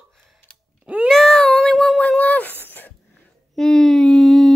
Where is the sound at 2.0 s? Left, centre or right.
Left.